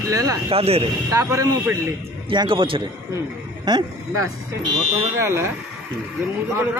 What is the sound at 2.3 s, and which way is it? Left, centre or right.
Speech, right.